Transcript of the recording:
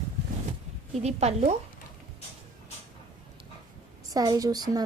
ఇది పళ్ళు. శారీ చూస్తున్నారు.